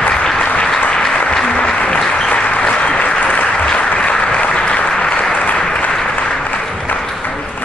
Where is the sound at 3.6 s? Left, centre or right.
Left.